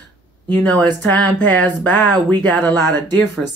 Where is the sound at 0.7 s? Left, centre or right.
Centre.